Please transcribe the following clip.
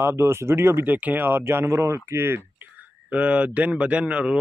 आप दोस्त वीडियो भी देखें और जानवरों के दिन ब दिन।